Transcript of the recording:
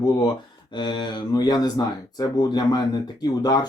Було, ну я не знаю, це був для мене такий удар.